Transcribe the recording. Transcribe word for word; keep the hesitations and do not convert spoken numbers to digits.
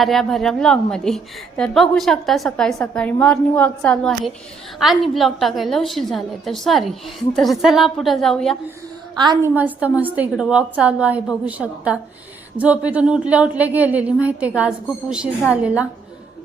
हऱ्या भऱ्या ब्लॉगमध्ये. तर बघू शकता, सकाळी सकाळी मॉर्निंग वॉक चालू आहे आणि ब्लॉग टाकायला उशीर झाला आहे, तर सॉरी. तर चला, पुढं जाऊया. आणि मस्त मस्त इकडं वॉक चालू आहे, बघू शकता. झोपेतून उठल्या उठल्या गेलेली माहिती आहे का, आज खूप उशीर झालेला.